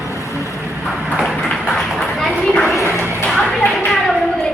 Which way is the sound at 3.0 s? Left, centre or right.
Left.